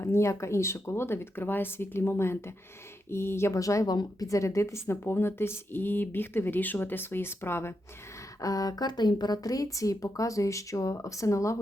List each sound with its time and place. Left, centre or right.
0.0 s speech: left
3.5 s a woman's voice: left
8.4 s a woman's voice: left
9.7 s speech: left